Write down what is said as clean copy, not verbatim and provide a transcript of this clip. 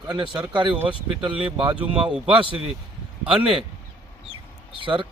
અને સરકારી હોસ્પિટલની બાજુમાં ઊભા છીએ અને.